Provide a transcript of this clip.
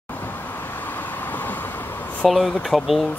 Follow the cobbles.